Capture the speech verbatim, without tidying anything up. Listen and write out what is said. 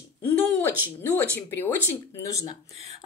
Ну очень, ну очень, при очень нужна.